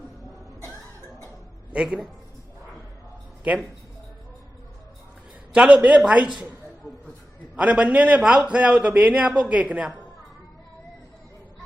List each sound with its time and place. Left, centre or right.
1.7 s a man's voice: centre
5.5 s a man's voice: centre
7.5 s a man's voice: centre